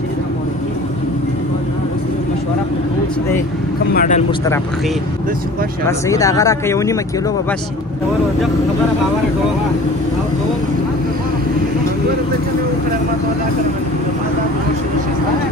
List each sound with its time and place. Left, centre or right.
3.9 s speech: left
5.9 s speech: centre